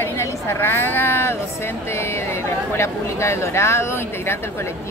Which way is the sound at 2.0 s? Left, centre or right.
Left.